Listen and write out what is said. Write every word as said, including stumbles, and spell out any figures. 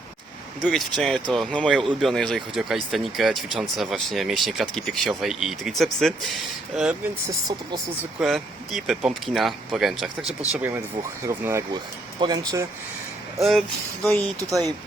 Drugie ćwiczenie to no, moje ulubione, jeżeli chodzi o kalistenikę, ćwiczące właśnie mięśnie klatki piersiowej i tricepsy, e, więc są to po prostu zwykłe dipy, pompki na poręczach. Także potrzebujemy dwóch równoległych poręczy. E, no i tutaj.